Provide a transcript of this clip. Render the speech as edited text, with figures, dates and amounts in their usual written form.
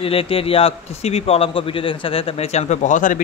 Related या किसी भी प्रॉब्लम को वीडियो देखना चाहते हैं तो मेरे चैनल पर बहुत सारे।